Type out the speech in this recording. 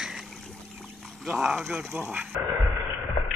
Oh, good boy.